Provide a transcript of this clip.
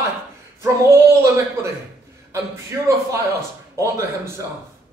From all iniquity and purify us unto himself.